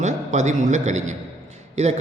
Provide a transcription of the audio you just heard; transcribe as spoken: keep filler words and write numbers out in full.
பதிமூணில் கழிங்க. இதை.